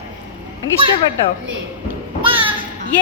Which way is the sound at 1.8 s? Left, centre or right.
Centre.